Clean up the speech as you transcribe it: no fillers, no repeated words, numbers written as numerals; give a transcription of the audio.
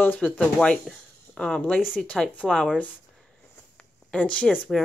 With the white lacy type flowers. And she is wearing